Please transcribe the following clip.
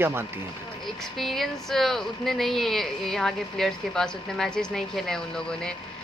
क्या मानती हैं प्रीति? एक्सपीरियंस उतने नहीं है यहाँ के प्लेयर्स के पास, उतने मैचेस नहीं खेले हैं उन लोगों ने।